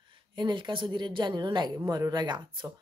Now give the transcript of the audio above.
E nel caso di Regeni non è che muore un ragazzo.